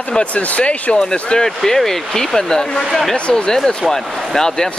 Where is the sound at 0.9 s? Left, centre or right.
Left.